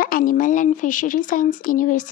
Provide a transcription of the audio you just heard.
Animal and Fishery Science University.